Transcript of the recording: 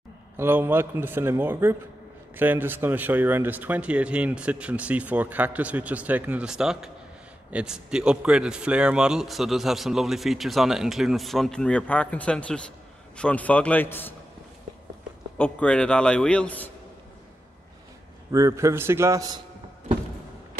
Hello and welcome to Finlay Motor Group. Today I'm just going to show you around this 2018 Citroen C4 Cactus we've just taken into stock. It's the upgraded Flair model, so it does have some lovely features on it, including front and rear parking sensors, front fog lights, upgraded alloy wheels, rear privacy glass.